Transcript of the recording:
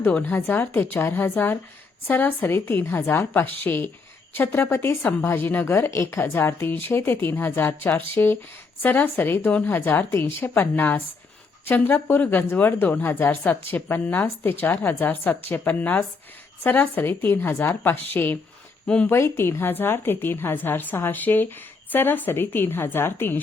2000 ते 4000, सरासरी 3500. छत्रपती संभाजीनगर 1300 ते 3400, सरासरी 2350. चंद्रपूर गंजवड 2750 ते 4750, सरासरी 3500. मुंबई 3000 ते 3600, सरासरी 3300.